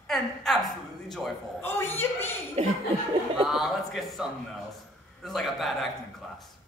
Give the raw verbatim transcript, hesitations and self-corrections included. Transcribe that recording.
And absolutely joyful. Oh, yippee! Nah, let's get something else. This is like a bad acting class.